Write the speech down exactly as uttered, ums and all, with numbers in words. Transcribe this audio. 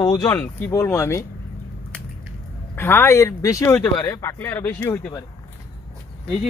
ওজন কি বলবো আমি, হ্যাঁ এর বেশি হইতে পারে, পাকলে আরো বেশি হইতে পারে। এই যে।